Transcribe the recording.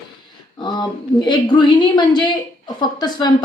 एक गृहिणी म्हणजे फक्त स्वयंपाक.